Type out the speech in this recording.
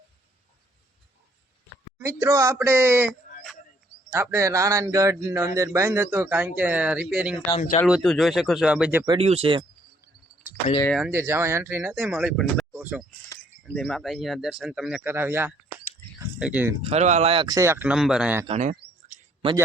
મિત્રો, આપણે રાણાગઢ અંદર બંધ હતો, કારણ કે રિપેરિંગ કામ ચાલુ હતું. જોઈ શકો છો, આ બધે પડ્યું છે, એટલે અંદર જવા એન્ટ્રી નથી મળી, પણ શકો છો અંદર માતાજીના દર્શન તમને કરાવ્યા. ફરવા લાયક છે એક નંબર અહીંયા કણે મજા.